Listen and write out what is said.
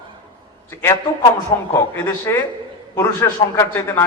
যে এত কম সংখ্যক এদেশে পুরুষের সংখ্যার চাইতে।